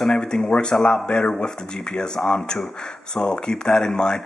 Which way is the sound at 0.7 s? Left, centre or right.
Left.